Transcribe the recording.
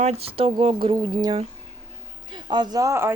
грудня. А за.